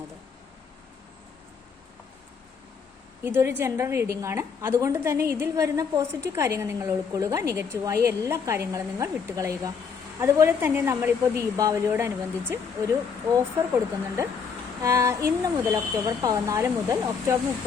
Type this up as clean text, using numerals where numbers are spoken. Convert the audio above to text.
ഇതൊരു general reading ആണ്. അതുകൊണ്ട് തന്നെ ഇതിൽ വരുന്ന പോസിറ്റീവ് കാര്യങ്ങൾ നിങ്ങൾ ഉൾക്കൊള്ളുക, നെഗറ്റീവായി എല്ലാ കാര്യങ്ങളും നിങ്ങൾ വിട്ടുകളയുക. അതുപോലെ തന്നെ നമ്മളിപ്പോൾ ദീപാവലിയോടനുബന്ധിച്ച് ഒരു ഓഫർ കൊടുക്കുന്നുണ്ട്. ഇന്ന് മുതൽ ഒക്ടോബർ 14 മുതൽ ഒക്ടോബർ